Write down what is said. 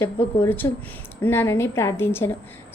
కోరుచు ఉన్నానని ప్రార్థించెను.